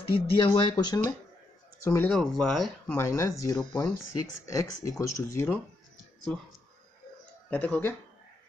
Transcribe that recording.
T दिया हुआ है क्वेश्चन में, सो मिलेगा y minus 0.6x equals to 0। So यहाँ तक हो गया।